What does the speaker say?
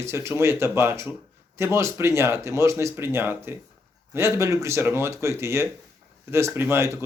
Чому я тебе бачу. Ти можеш сприйняти, можеш не сприйняти. Но я тебе люблю все одно, такий, як ти є. Я тебе сприймаю таку.